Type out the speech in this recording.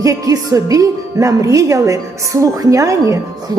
Які собі намріяли слухняні.